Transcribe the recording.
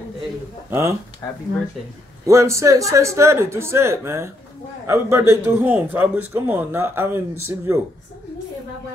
Huh? Happy birthday. Well, say steady to say it, man. Happy birthday to whom, Fabrice? Come on now. I mean, Silvio.